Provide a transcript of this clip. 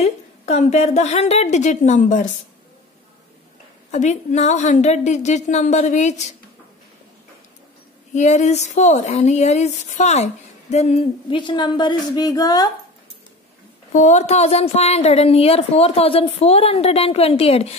Compare the 100 digit numbers. Abhi now 100 digit number which? Here is 4 and here is 5. Then which number is bigger? 4500 and here 4428.